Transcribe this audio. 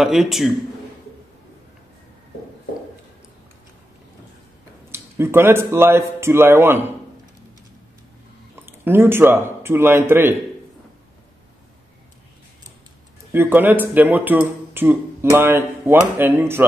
A2. We connect live to line 1, neutral to line 3. We connect the motor to line 1 and neutral.